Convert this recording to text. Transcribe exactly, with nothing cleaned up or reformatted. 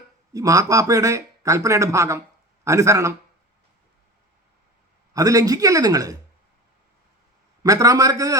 ഈ മാർപ്പാപ്പയുടെ കൽപ്പനയുടെ ഭാഗം, അനുസരണം. അത് ലംഘിക്കല്ലേ നിങ്ങൾ? മെത്രാന്മാർക്ക്.